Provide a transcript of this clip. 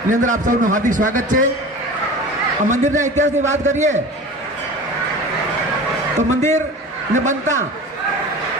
ની અંદર આપ સૌનું હાર્દિક સ્વાગત છે. આ મંદિરના ઇતિહાસની વાત કરીએ તો મંદિરને બનતા.